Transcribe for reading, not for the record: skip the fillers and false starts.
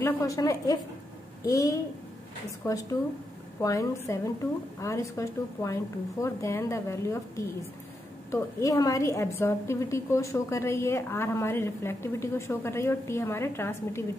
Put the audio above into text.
अगला क्वेश्चन है, if A equals to 0.72, R equals to 0.24, then the value of T is. तो ए हमारी absorptivity को शो कर रही है, आर हमारी रिफ्लेक्टिविटी को शो कर रही है और टी हमारे ट्रांसमिटिविटी।